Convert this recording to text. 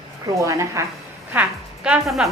ครัวนะคะค่ะ ก็สำหรับ